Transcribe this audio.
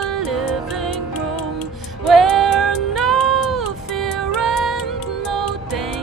Living room where no fear and no danger.